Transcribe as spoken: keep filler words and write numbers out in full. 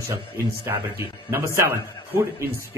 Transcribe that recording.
Instability. Number seven, food insecurity.